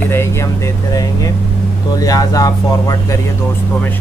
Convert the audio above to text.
रहेगी, हम देते रहेंगे। तो लिहाजा आप फॉरवर्ड करिए दोस्तों में।